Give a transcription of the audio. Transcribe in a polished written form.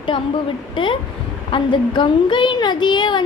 அம்பு விட்டு அந்த கங்கை நதியே.